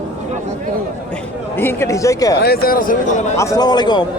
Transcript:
ইনকে ঢিজাই কে? আসসালামু আলাইকুম।